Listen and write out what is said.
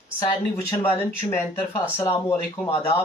سارنٕے وٕچھن والٮ۪ن چھُ میانہِ طرفہٕ السلام علیکم، آداب۔